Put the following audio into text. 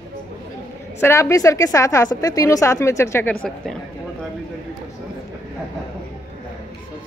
Sir आप भी sir के साथ आ सकते हैं, तीनों साथ में चर्चा कर सकते हैं।